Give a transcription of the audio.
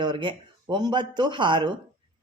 ಅವ್ರಿಗೆ 96.